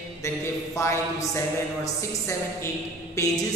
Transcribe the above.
Then કે 5 to 7 or 6, 7, 8 pages.